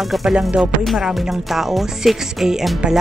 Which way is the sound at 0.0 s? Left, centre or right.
Centre.